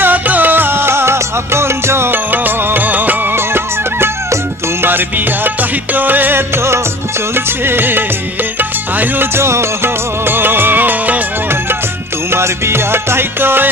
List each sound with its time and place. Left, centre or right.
0.0 s music: right
4.8 s music: right
9.4 s music: right
12.3 s music: right